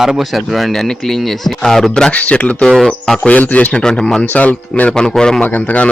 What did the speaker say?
ఆరబోసారు చూడండి, అన్ని క్లీన్ చేసి. ఆ రుద్రాక్ష చెట్లతో ఆ కొయ్యలతో చేసినటువంటి మంచాల మీద పనుకోవడం మాకు ఎంతగానో.